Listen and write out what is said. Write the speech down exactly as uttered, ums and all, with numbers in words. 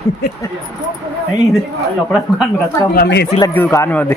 नहीं, कपड़ा दुकान में कतका में एसी लग गई दुकान में।